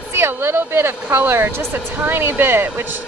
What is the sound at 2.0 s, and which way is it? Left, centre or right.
Speech, right.